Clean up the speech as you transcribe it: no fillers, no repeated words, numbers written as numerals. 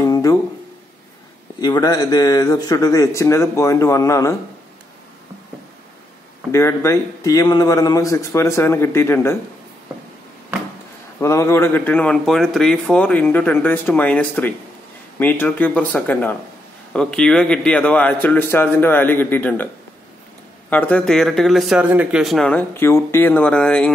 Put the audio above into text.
Into ഇവിടെ ഇത് substitute ചെയ്ത് എച്ചിന്റെത് 0.1 ആണ്, divide by TM എന്ന് പറയുന്നത് നമുക്ക് 6.7 കിട്ടിയിട്ടുണ്ട്. അപ്പോൾ നമുക്ക് ഇവിടെ കിട്ടിയത് 1.34 into 10 raise to -3 metre cube per second ആണ്. അപ്പോൾ QA കിട്ടി, അഥവാ ആക്ച്വൽ ഡിസ്ചാർജിന്റെ വാല്യൂ കിട്ടിയിട്ടുണ്ട്. അടുത്ത തിയറട്ടിക്കൽ ഡിസ്ചാർജിന്റെ ഇക്വേഷൻ ആണ്. QT എന്ന് പറയുന്നത്.